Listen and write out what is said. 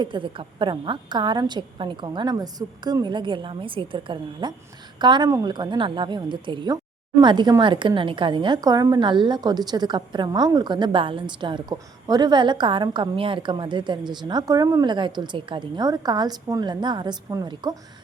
சேர்த்ததுக்கப்புறமா காரம் செக் பண்ணிக்கோங்க. நம்ம சுக்கு மிளகு எல்லாமே சேர்த்துருக்கிறதுனால காரம் உங்களுக்கு வந்து நல்லாவே வந்து தெரியும். அதிகமாக இருக்குதுன்னு நினைக்காதீங்க. குழம்பு நல்லா கொதிச்சதுக்கப்புறமா உங்களுக்கு வந்து பேலன்ஸ்டாக இருக்கும். ஒரு வேளை காரம் கம்மியாக இருக்க மாதிரி தெரிஞ்சிச்சுன்னா குழம்பு மிளகாய் தூள் சேர்க்காதீங்க. ஒரு 1/4 ஸ்பூன்லேருந்து 1/2 ஸ்பூன் வரைக்கும்.